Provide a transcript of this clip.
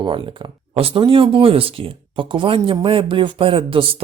Основні обов'язки: пакування меблів перед доставкою.